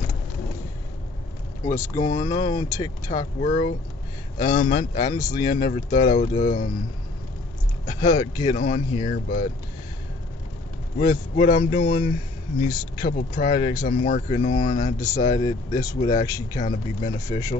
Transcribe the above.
What's going on, TikTok world? Honestly, I never thought I would get on here, but with what I'm doing, these couple projects I'm working on, I decided this would actually kind of be beneficial.